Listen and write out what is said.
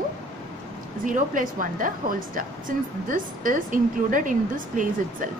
0 plus 1 the whole star, since this is included in this place itself.